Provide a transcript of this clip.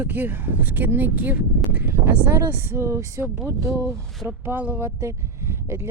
Шкідників. А зараз все буду пропалувати.